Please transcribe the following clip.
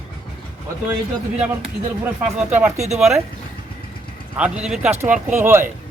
হয়তো এটা তো ফির আবার ঈদের পরে 5,000 টাকা বাড়তি হতে পারে। আর যদি ফির কাস্টমার কম হয়।